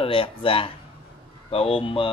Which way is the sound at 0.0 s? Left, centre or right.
Centre.